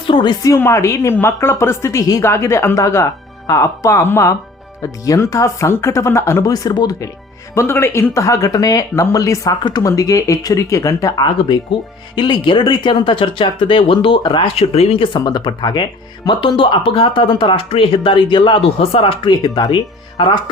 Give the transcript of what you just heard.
Receive ಮಾಡಿ ನಿಮ್ಮ ಮಕ್ಕಳ ಪರಿಸ್ಥಿತಿ ಹೀಗಾಗಿದೆ ಅಂದಾಗ ಆ ಅಪ್ಪ ಅಮ್ಮ ಅದು ಎಂತಹ ಸಂಕಟವನ್ನು ಅನುಭವಿಸಿರ್ಬೋದು ಹೇಳಿ. ಬಂಧುಗಳೇ, ಇಂತಹ ಘಟನೆ ನಮ್ಮಲ್ಲಿ ಸಾಕಷ್ಟು ಮಂದಿಗೆ ಎಚ್ಚರಿಕೆ ಗಂಟೆ ಆಗಬೇಕು. ಇಲ್ಲಿ ಎರಡು ರೀತಿಯಾದಂತಹ ಚರ್ಚೆ ಆಗ್ತದೆ. ಒಂದು ರ್ಯಾಶ್ ಡ್ರೈವಿಂಗ್ಗೆ ಸಂಬಂಧಪಟ್ಟ ಹಾಗೆ, ಮತ್ತೊಂದು ಅಪಘಾತ ಆದಂಥ ರಾಷ್ಟ್ರೀಯ ಹೆದ್ದಾರಿ ಇದೆಯಲ್ಲ, ಅದು ಹೊಸ ರಾಷ್ಟ್ರೀಯ ಹೆದ್ದಾರಿ. ಆ ರಾಷ್ಟ್ರೀಯ